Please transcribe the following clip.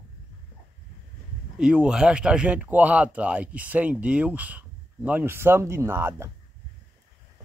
E o resto a gente corre atrás, que sem Deus nós não somos de nada.